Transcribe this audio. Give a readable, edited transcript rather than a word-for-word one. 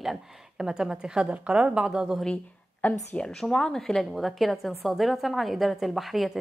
كما تم اتخاذ القرار بعد ظهر أمس الجمعة من خلال مذكرة صادرة عن إدارة البحرية.